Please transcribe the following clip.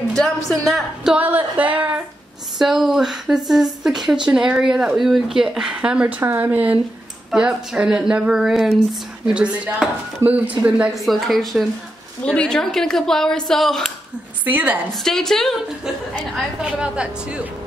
Dumps in that toilet there. So this is the kitchen area that we would get hammer time in. Yep, and it never ends. We just move to the next location. We'll be drunk in a couple hours, so see you then. Stay tuned. And I thought about that too.